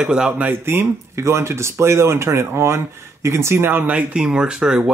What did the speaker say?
Without night theme. If you go into display though and turn it on, you can see now night theme works very well.